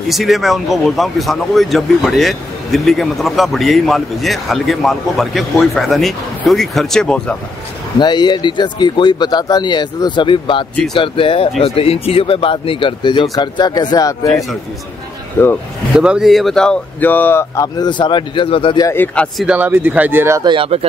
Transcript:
इसीलिए मैं उनको बोलता हूँ किसानों को भी जब भी बढ़े दिल्ली के मतलब का बढ़िया ही माल भेजें, हल्के माल को भर के कोई फायदा नहीं, क्योंकि खर्चे बहुत ज़्यादा हैं। नहीं, ये डिटेल्स की कोई बताता नहीं है, ऐसे तो सभी बातचीत करते हैं, तो इन चीज़ों पे बात नहीं करते जो खर्चा कैसे आते हैं। जी सर, जी सर। तो बाबू जी ये बताओ, जो आपने तो सारा डिटेल्स बता दिया, एक 80 दाना भी दिखाई दे रहा था यहाँ पे।